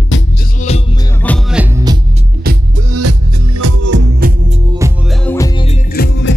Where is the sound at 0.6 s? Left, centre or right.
Centre.